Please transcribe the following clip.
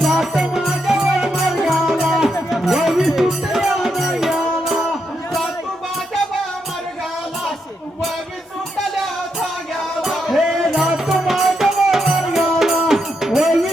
जातो माझ्या मार्गाला, ववी सुटल्या जाग्याला. जातो माझ्या मार्गाला, ववी सुटल्या जाग्याला. हे जातो माझ्या मार्गाला, ववी.